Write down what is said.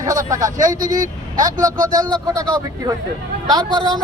হাজার টাকা, সেই টিকিট 1 লক্ষ 1.5 লক্ষ টাকাও বিক্রি হয়েছে। তারপরে আমরা।